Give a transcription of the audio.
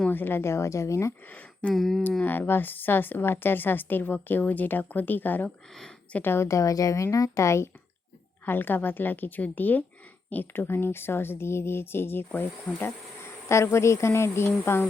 মশলা দেওয়া যাবে না। আর বাচ্চার স্বাস্থ্যের পক্ষেও যেটা ক্ষতিকারক সেটাও দেওয়া যাবে না। তাই হালকা পাতলা কিছু দিয়ে একটুখানি সস দিয়ে দিয়েছি, যে কয়েক ফোঁটা। তারপরে এখানে ডিম পাউরুটি।